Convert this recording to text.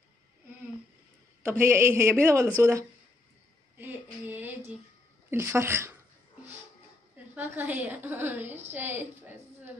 طب هي إيه، هي بيضة ولا سودا؟ إيه هي إيه دي؟ الفرخة. الفرخة هي مش شايفة.